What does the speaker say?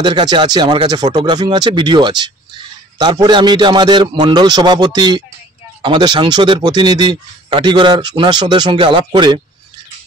আমাদের কাছে আছে, আমার কাছে ফটোগ্রাফিং আছে, ভিডিও আছে। তারপরে আমি এটা আমাদের মণ্ডল সভাপতি, আমাদের সাংসদের প্রতিনিধি কাটিগড়ার, ওনার সঙ্গে আলাপ করে।